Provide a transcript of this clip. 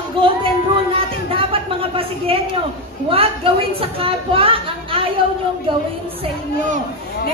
Golden rule natin dapat, mga Pasigueño, huwag gawin sa kapwa ang ayaw niyong gawin sa inyo.